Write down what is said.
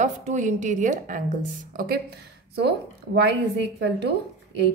Of two interior angles. Okay, so y is equal to 8.